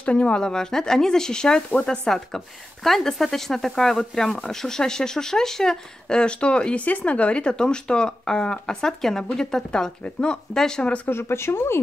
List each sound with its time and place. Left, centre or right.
0.0 s speech: left
2.0 s speech: centre
11.1 s speech: left